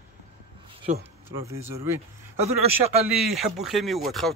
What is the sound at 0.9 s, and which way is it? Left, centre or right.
Speech, right.